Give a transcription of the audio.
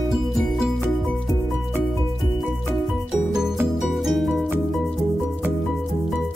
(no speech)